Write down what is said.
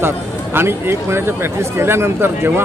आणि एक महिन्याच्या प्रॅक्टिस केल्यानंतर जेव्हा.